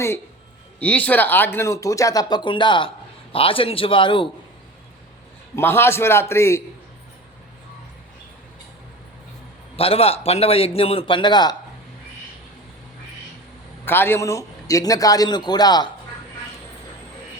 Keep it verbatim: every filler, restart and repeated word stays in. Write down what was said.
ఈశ్వర ఆజ్ఞను తూచా తప్పకుండా ఆచరించువారు మహాశివరాత్రి పర్వ పండగ యజ్ఞమును పండగ కార్యమును యజ్ఞ కార్యమును కూడా.